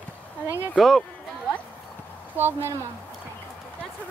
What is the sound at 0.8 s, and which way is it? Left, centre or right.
Speech, centre.